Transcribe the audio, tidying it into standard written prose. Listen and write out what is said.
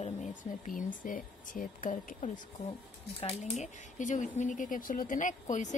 और मैं इसमें पिन से छेद करके और इसको निकाल लेंगे। ये जो विटामिन ई के कैप्सूल होते हैं ना, कोई से।